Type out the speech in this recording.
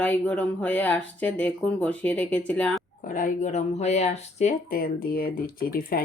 কড়াই গরম হয়ে আসছে, দেখুন বসিয়ে রেখেছিলাম। কড়াই গরম হয়ে আসছে, তেল দিয়ে দিচ্ছি, রিফাইন।